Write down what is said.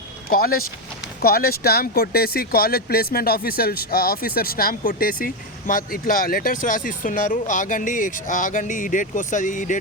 College stamp కొట్టేసి, college placement officer stamp కొట్టేసి మా ఇట్లా లెటర్స్ రాసిస్తున్నారు. ఆగండి ఆగండి, ఈ డేట్కి వస్తుంది, ఈ డేట్.